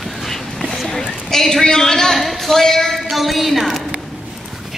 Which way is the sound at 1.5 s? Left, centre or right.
Left.